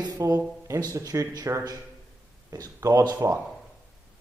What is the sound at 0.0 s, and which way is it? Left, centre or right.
Speech, right.